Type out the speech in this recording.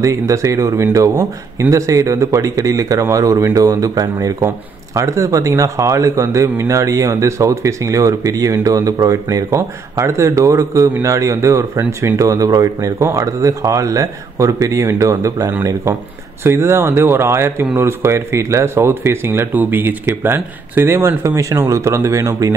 இந்த சைடு ஒரு விண்டோவும் இந்த சைடு வந்து படிக்கடியில் இருக்கிற மாதிரி ஒரு விண்டோ வந்து பிளான் பண்ணியிருக்கோம். அடுத்தது பார்த்தீங்கன்னா ஹாலுக்கு வந்து முன்னாடியே வந்து சவுத் ஃபேஸிங்லேயே ஒரு பெரிய விண்டோ வந்து ப்ரொவைட் பண்ணியிருக்கோம். அடுத்தது டோருக்கு முன்னாடி வந்து ஒரு ஃப்ரெஞ்ச் விண்டோ வந்து ப்ரொவைட் பண்ணியிருக்கோம். அடுத்தது ஹாலில் ஒரு பெரிய விண்டோ வந்து பிளான் பண்ணியிருக்கோம். ஸோ இதுதான் வந்து ஒரு 1300 ஸ்கொயர் ஃபீட்டில் சவுத் ஃபேஸிங்கில் 2 BHK plan. So இதே மாதிரி இன்ஃபர்மேஷன் உங்களுக்கு தொடர்ந்து வேணும் அப்படின்னா.